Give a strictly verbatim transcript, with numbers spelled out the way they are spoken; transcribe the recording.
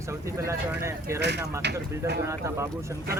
સૌથી પહેલાં તો એણે કેરળના માસ્ટર બિલ્ડર ગણાતા બાબુ શંકર.